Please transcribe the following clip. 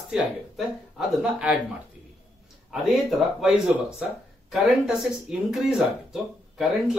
ಆಗಿರುತ್ತೆ, ಅದನ್ನ ಆಡ್ ಮಾಡ್ತೀವಿ. ಅದೇ ತರ vice versa, current assets increase ಆಗಿತ್ತು, ಕರೆಂಟ್.